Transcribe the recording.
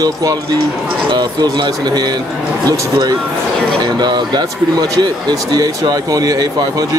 Build quality, feels nice in the hand, looks great, and that's pretty much it. It's the Acer Iconia A500.